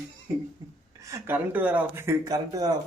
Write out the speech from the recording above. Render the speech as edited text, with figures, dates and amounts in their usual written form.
Current வேற of, current வேற of.